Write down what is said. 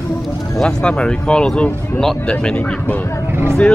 Last time I recall also not that many people. Still.